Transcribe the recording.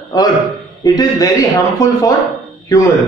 earth, it is very harmful for humans.